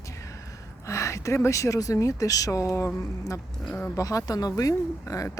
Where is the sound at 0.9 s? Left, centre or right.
Left.